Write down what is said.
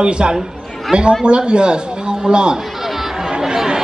Wisan. Mengong ngulon ya, mengong ngulon.